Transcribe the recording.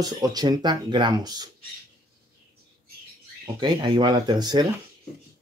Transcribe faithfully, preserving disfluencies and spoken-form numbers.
ochenta gramos. Ok, ahí va la tercera.